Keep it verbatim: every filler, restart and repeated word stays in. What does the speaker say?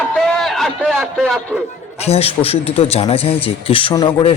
আস্তে আস্তে আস্তে। ইতিহাস প্রসিদ্ধ জানা যায় যে কৃষ্ণনগরের।